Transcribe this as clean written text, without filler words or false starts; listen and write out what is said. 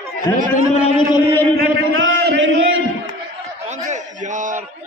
Black panther आगे चल रही है अभी, black panther very good.